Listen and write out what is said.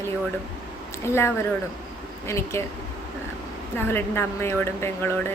യോടും എല്ലാവരോടും എനിക്ക് രാഹുലേട്ടന്റെ അമ്മയോടും പെങ്ങളോടും.